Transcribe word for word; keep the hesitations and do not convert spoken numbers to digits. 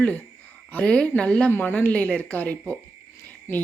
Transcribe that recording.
அவரு நல்ல மனநிலையில் இருக்கார் இப்போது. நீ.